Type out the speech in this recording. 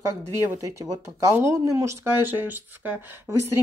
Как две вот эти вот колонны, мужская и женская. Вы